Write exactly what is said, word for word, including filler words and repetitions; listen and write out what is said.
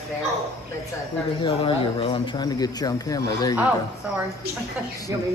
Where the hell are you, Ro? I'm trying to get you on camera. There you go. Oh, sorry. You want me